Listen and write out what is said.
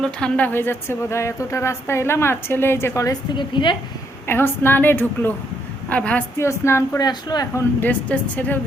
ঠান্ডা হয়ে যাচ্ছে বোধহয়, এতটা রাস্তা এলাম। আর ছেলে এই যে কলেজ থেকে ফিরে এখন স্নানে ঢুকলো, আর ভাস্তিও স্নান করে আসলো, এখন ড্রেস টেস ছেড়ে।